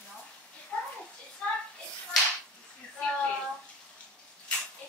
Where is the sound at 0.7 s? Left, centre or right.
Centre.